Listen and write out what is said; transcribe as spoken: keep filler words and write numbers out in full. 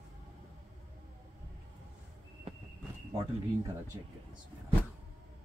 Bottle green colour check करें इसमें।